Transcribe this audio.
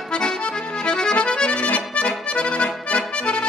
(no speech)